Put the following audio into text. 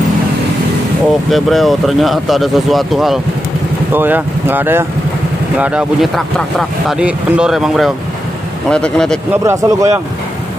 Oke bro, ternyata ada sesuatu hal. Tuh ya, nggak ada ya. Nggak ada bunyi trak trak trak. Tadi kendor emang bro. Ngeletek-ngeletek. Nggak berasa lu goyang.